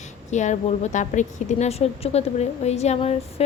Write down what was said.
কি আর বলবো। তারপরে খিদে না সহ্য করতে পারে ওই যে আমার।